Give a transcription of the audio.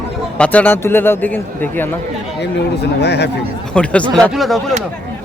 বাচ্চাটা তুলে দাও দেখি, দেখি আনা। এমনি উঠেছে না ভাই, হ্যাপি। ওটা তুলে দাও, তুলে দাও।